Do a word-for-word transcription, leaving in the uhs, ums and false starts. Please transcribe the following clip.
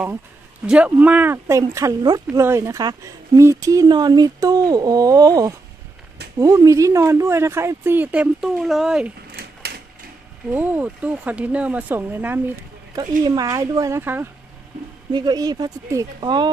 เยอะมากเต็มคันรถเลยนะคะ มีที่นอนมีตู้ โอ้ โหมีที่นอนด้วยนะคะ FC เต็มตู้เลย โอ้ตู้คอนเทนเนอร์มาส่งเลยนะ มีเก้าอี้ไม้ด้วยนะคะ มีเก้าอี้พลาสติกอ๋อ